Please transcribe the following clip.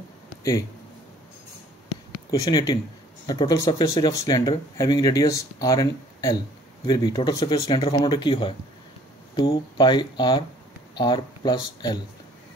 A. Question 18. The total surface area of cylinder having radius r and L will be, total surface cylinder formula কি হয়? 2 pi r r plus L.